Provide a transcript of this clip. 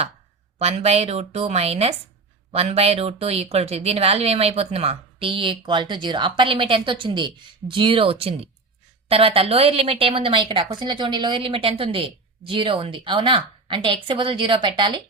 1 by root 2 minus 1 by root 2 equal to, దీని value ఏమైపోతుంది మా? T equal to 0. Upper limit ఎంత వచ్చింది? జీరో వచ్చింది. తర్వాత లోయర్ లిమిట్ ఏముంది మా? ఇక్కడ క్వశ్చన్లో చూడండి, లోయర్ లిమిట్ ఎంత ఉంది? జీరో ఉంది, అవునా? అంటే ఎక్స్ బదులు జీరో పెట్టాలి.